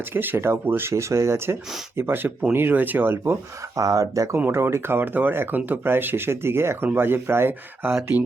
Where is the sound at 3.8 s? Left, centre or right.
Right.